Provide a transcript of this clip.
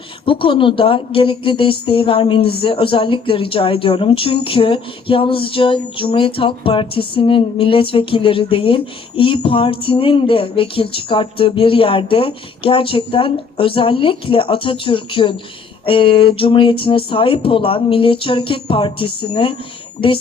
Bu konuda gerekli desteği vermenizi özellikle rica ediyorum. Çünkü yalnızca Cumhuriyet Halk Partisi'nin milletvekilleri değil, İyi Parti'nin de vekil çıkarttığı bir yerde gerçekten özellikle Atatürk'ün Cumhuriyetine sahip olan Milliyetçi Hareket Partisi'ne